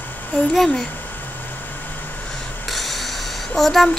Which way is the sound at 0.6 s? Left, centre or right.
Centre.